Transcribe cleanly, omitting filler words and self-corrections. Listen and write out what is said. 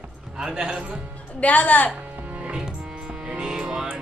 আর দেখা যাবে না। দেখা যায়। Ready, ready, one.